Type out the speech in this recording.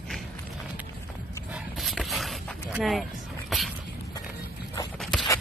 Nice.